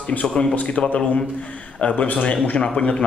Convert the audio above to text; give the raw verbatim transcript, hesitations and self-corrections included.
Těm soukromým poskytovatelům. Budeme samozřejmě umožněno napojení na tu.